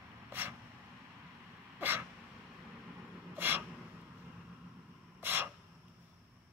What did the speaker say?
(no speech)